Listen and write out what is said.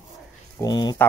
Kung